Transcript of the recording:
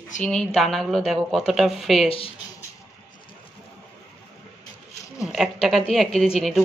চিনির দানাগুলো দেখো কতটা ফ্রেশ। 1 টাকা দিয়ে 1 কেজি চিনি।